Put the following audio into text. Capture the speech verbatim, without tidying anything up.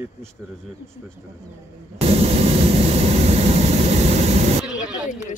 yetmiş derece, yetmiş beş derece.